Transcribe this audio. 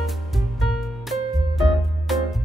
(no speech)